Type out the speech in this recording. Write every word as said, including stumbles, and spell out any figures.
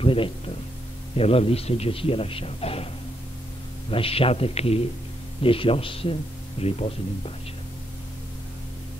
Letto. E allora disse Giosia: lasciatelo, lasciate che le sue ossa riposino in pace.